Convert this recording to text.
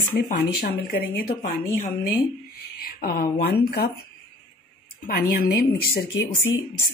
इसमें पानी शामिल करेंगे। तो पानी हमने 1 कप पानी हमने मिक्सचर के उसी।